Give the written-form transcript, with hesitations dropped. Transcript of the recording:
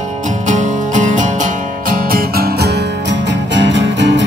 (no speech)